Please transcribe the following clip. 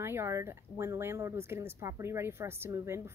My yard when the landlord was getting this property ready for us to move in.